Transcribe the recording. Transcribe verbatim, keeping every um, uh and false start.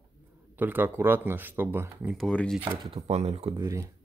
Только аккуратно, чтобы не повредить вот эту панельку двери.